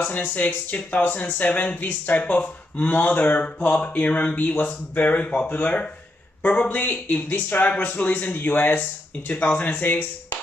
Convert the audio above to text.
2006, 2007, this type of modern pop R&B was very popular. Probably if this track was released in the US in 2006,